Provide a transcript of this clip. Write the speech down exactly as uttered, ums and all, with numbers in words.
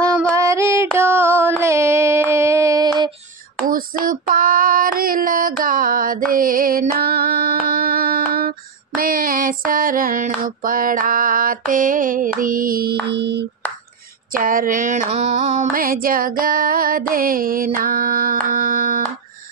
भंवर डोले, उस पार लगा देना। मैं शरण पड़ा तेरी, चरणों में जगह देना।